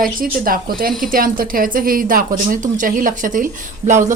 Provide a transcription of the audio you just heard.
ते दाखवते आणि किती अंतर ठेवायचं हेही दाखवते, म्हणजे तुमच्याही लक्षात येईल ब्लाऊजला.